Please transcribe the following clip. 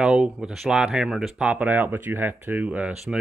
With a slide hammer, just pop it out, but you have to smooth.